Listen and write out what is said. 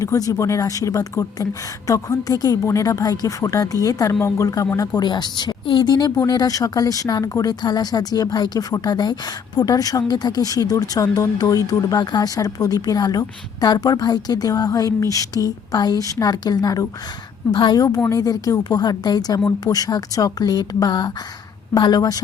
জীবনের আশীর্বাদ করতেন। তখন থেকেই বোনেরা ভাইকে ফোঁটা দিয়ে তার মঙ্গল কামনা করে আসছে। এই দিনে বোনেরা সকালে স্নান করে থালা সাজিয়ে ভাইকে ফোঁটা দেয়। ফোঁটার সঙ্গে থাকে সিঁদুর, চন্দন, দই, দূর্বা ঘাস আর প্রদীপের আলো। তারপর ভাইকে দেওয়া হয় মিষ্টি, পায়েস, নারকেল নাড়ু। ভাইও বোনেদেরকে উপহার দেয়, যেমন পোশাক, চকলেট বা ভালোবাসা।